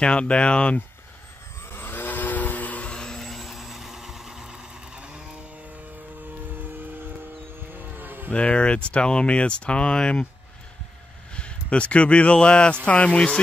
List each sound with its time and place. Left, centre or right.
0.0 s speech: left
1.7 s vehicle: left
2.9 s vehicle: centre
7.7 s vehicle: right
8.3 s speech: left
11.3 s speech: left